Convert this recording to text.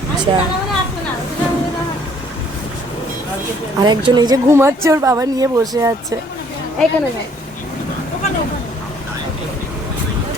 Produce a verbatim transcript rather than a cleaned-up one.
আচ্ছা, আর একজন এই যে ঘুমাচ্ছে, ওর বাবা নিয়ে বসে আছে এখানে।